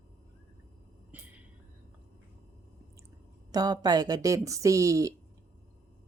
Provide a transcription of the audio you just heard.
ต่อไปก็เด่น 4